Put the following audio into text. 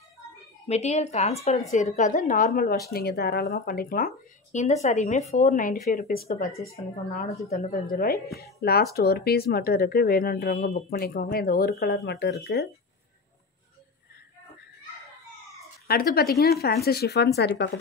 Material transparency இருக்காது. Normal wash நீங்கள் தாராளமாக பண்ணிக்கலாம். இந்த சாரியுமே 495 ருபீஸ்க்கு பர்ச்சேஸ் பண்ணிக்கோங்க. 495 ரூபாய். லாஸ்ட் ஒரு பீஸ் மட்டும் இருக்குது. வேணுன்றவங்க புக் பண்ணிக்கோங்க. இந்த ஒரு கலர் மட்டும் இருக்குது. அடுத்து பார்த்தீங்கன்னா fancy chiffon sorry பார்க்க.